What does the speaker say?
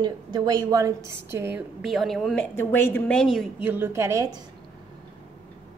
The way you want it to be on your, the way the menu you look at it.